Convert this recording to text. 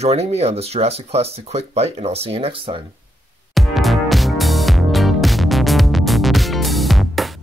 Joining me on this Jurassic Plastic Quick Bite, and I'll see you next time.